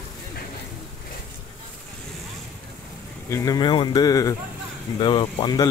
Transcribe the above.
இன்னுமே வந்து இந்த பந்தல்.